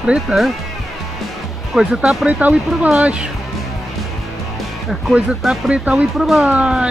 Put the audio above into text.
Preta, hein? A coisa está preta ali para baixo. A coisa está preta ali para baixo.